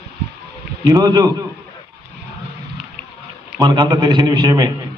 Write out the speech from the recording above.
ఈరోజు మనకంతా తెలిసిన విషయమే.